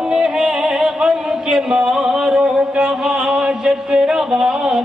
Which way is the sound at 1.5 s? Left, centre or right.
Centre.